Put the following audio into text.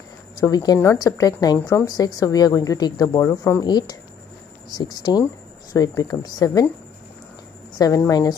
So we cannot subtract 9 from 6, so we are going to take the borrow from 8, 16, so it becomes 7. 7 minus